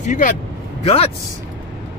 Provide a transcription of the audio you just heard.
If you got guts.